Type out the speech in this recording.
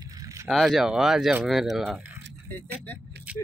आ जाओ, आ जाओ मेरे लाल।